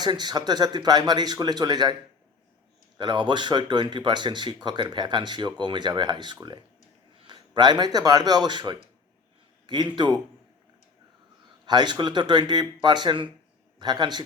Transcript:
ছাত্রছাত্রী প্রাইমারি স্কুলে চলে যায়, তাহলে অবশ্যই 20% শিক্ষকের ভ্যাকান্সিও কমে যাবে হাই স্কুলে। প্রাইমারিতে বাড়বে অবশ্যই, কিন্তু হাই স্কুলে তো 20% ভ্যাকান্সি।